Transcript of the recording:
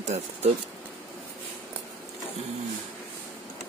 Kita tutup.